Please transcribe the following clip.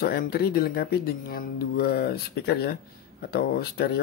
M3 dilengkapi dengan dua speaker ya, atau stereo.